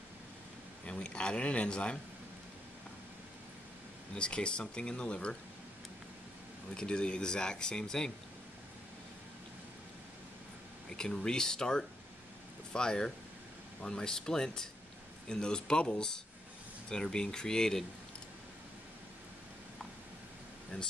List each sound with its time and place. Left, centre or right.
0.8 s speech: left
4.1 s speech: centre
6.7 s speech: centre
10.9 s speech: centre
20.7 s speech: left